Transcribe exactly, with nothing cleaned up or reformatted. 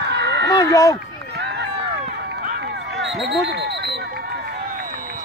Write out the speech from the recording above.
Come on, Joe. Let's move.